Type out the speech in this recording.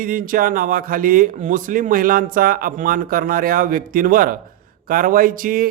नावाखाली मुस्लिम महिलांचा अपमान करणाऱ्या व्यक्तींवर कारवाईची.